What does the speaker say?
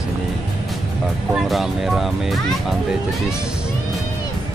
Ini Bagong rame-rame di Pantai Jetis.